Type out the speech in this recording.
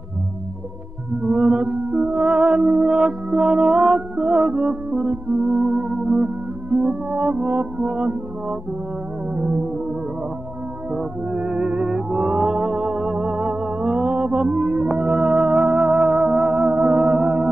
Una stella stanotte che fortuna, nu poco pannatella, te veco pe' me.